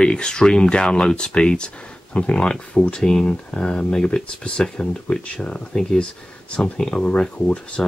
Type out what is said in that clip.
Extreme download speeds, something like 14 megabits per second, which I think is something of a record. So.